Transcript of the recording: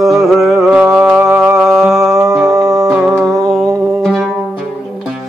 River.